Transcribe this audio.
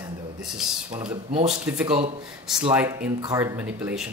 This is one of the most difficult sleight in card manipulation.